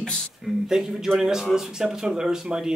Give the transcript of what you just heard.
Thank you for joining us for this week's episode of the Earth's Mighty.